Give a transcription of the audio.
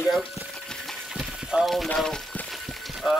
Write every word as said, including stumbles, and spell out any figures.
Go. Oh no.